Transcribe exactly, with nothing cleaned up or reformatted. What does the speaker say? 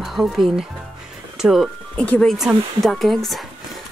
Hoping to incubate some duck eggs.